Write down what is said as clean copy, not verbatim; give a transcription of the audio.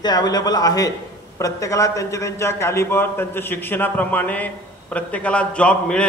ते अवेलेबल आहेत. प्रत्येकाला त्यांच्या त्यांच्या कॅलिबर, त्यांच्या शिक्षणाप्रमाणे प्रत्येकाला जॉब मिळेल.